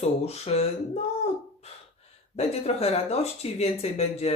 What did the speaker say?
Cóż, no, będzie trochę radości, więcej będzie.